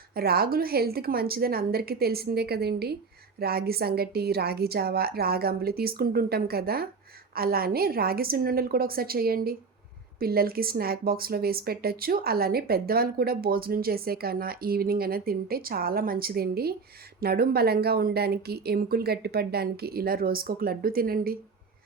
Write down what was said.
రాగులు హెల్త్కి మంచిదని అందరికీ తెలిసిందే కదండి. రాగి సంగటి, రాగి జావా, రాగి అంబలి తీసుకుంటుంటాం కదా. అలానే రాగి సున్నుండలు కూడా ఒకసారి చేయండి. పిల్లలకి స్నాక్ బాక్స్లో వేసి పెట్టచ్చు. అలానే పెద్దవాళ్ళు కూడా భోజనం చేసే కన్నా ఈవినింగ్ అయినా తింటే చాలా మంచిదండి. నడుం బలంగా ఉండడానికి, ఎముకలు గట్టిపడడానికి ఇలా రోజుకొక లడ్డు తినండి.